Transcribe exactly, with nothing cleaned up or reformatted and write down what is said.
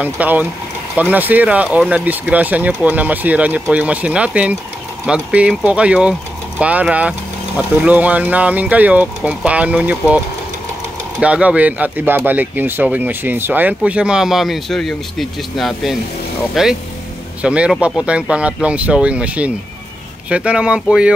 Taon. Pag nasira o nadisgrasya nyo po na masira nyo po yung machine natin, mag-P M po kayo para matulungan namin kayo kung paano nyo po gagawin at ibabalik yung sewing machine. So ayan po siya mga ma'am and sir, yung stitches natin. Okay? So meron pa po tayong pangatlong sewing machine. So ito naman po yung